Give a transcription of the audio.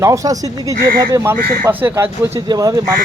নওশাদ সিদ্দিকী যেভাবে মানুষের পাশে কাজ করছে, যেভাবে মানুষ।